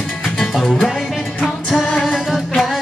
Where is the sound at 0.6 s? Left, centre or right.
Centre.